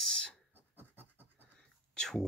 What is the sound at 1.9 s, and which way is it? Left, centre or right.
Speech, centre.